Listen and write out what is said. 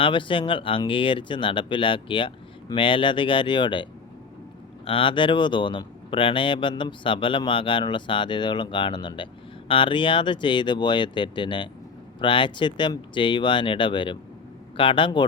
ആവശ്യങ്ങൾ അംഗീകരിച്ച് നടപ്പിലാക്കിയ മേലധികാരിയോട് ആദരവ് തോന്നും. പ്രണയബന്ധം സഫലമാകാനുള്ള സാധ്യതകളും കാണുന്നുണ്ട്. അറിയാതെ ചെയ്തു പോയ തെറ്റിന് പ്രായശ്ചിത്തം ചെയ്യുവാനിട വരും. കടം.